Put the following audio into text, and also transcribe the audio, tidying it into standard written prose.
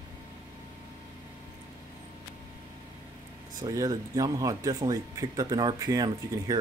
So yeah, the Yamaha definitely picked up in RPM if you can hear